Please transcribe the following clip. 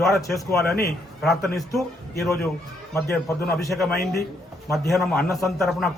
ద్వారా చేసుకోవాలని ప్రార్థనిస్తూ ఈరోజు పొద్దున అభిషేకం అయింది. మధ్యాహ్నం అన్న సంతర్పణ.